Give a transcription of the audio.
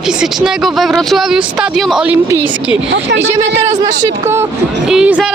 Fizycznego we Wrocławiu, Stadion Olimpijski. Idziemy teraz na szybko i zaraz.